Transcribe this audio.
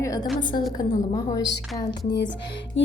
Ada Masalı kanalıma hoş geldiniz.